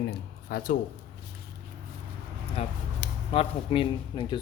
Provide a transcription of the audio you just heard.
1ฝาสูบ นะครับ น็อต6มิล